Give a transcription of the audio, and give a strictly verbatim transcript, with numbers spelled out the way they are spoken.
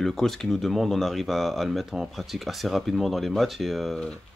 Le coach qui nous demande, on arrive à, à le mettre en pratique assez rapidement dans les matchs et, euh,